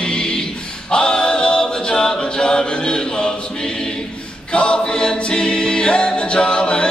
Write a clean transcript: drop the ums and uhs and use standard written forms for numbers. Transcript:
I love the Java Jive and it loves me. Coffee and tea and the Java.